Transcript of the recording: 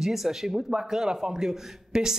Disse, eu achei muito bacana a forma que eu percebi.